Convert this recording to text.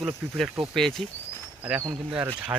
পিঁপড়ের টোপ পেয়েছি। আর এখন কিন্তু আর ঝাড়।